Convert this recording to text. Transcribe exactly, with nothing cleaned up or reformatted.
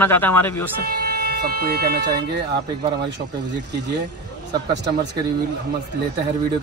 चाहते हैं हमारे व्यूअर्स से? सबको ये कहना चाहेंगे, आप एक बार हमारी शॉप पे विजिट कीजिए। सब कस्टमर्स के रिव्यू हम लेते हैं हर वीडियो।